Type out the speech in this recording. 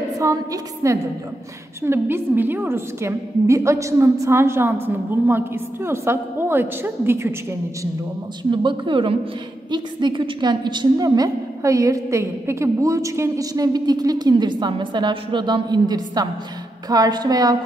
Tan x nedir diyor. Şimdi biz biliyoruz ki bir açının tanjantını bulmak istiyorsak o açı dik üçgenin içinde olmalı. Şimdi bakıyorum, x dik üçgen içinde mi? Hayır, değil. Peki bu üçgenin içine bir diklik indirsem, mesela şuradan indirsem, karşı veya